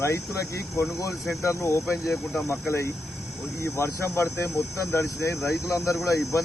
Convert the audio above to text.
రైతులకి కొనుగోలు సెంటర్లు ఓపెన్ చేయకుండా మక్కలై ఈ వర్షం పడితే మొత్తం తడిసినాయి. రైతులందరూ కూడా ఇబ్బంది.